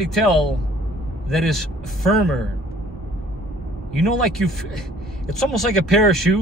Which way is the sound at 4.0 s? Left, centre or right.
Centre.